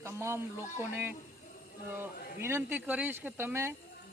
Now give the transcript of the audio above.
તમામ લોકોને વિનંતી કરીશ કે તમે.